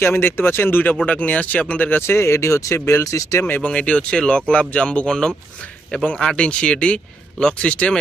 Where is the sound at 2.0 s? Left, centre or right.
Left.